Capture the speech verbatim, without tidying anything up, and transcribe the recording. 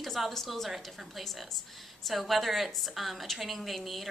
Because all the schools are at different places. So whether it's um, a training they need.